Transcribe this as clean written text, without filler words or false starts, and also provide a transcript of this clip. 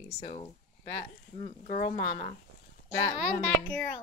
So, Bat Girl Mama. Bat Woman. Batgirl.